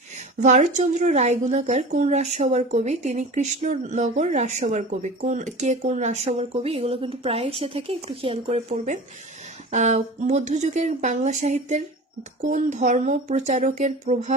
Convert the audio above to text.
ভারতচন্দ্র রায়গুণাকর কোন রাজসভার কবি? তিনি কৃষ্ণনগর রাজসভার কবি। কে কোন রাজসভার কবি, এগুলো কিন্তু প্রায় এসে থাকে, একটু খেয়াল করে পড়বেন। মধ্যযুগের বাংলা সাহিত্যের কোন ধর্ম প্রচারকের প্রভাব